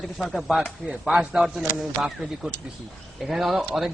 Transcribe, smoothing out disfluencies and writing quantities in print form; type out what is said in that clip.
সরকার বাঁশ দেওয়ার জন্য আমি বাঁশ রেডি করতেছি। এখানে অনেক।